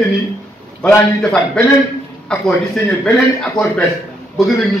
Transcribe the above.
Nii balaa ñuy defaat beneen accord, di signé beneen accord bees, bëgg nañ ñu.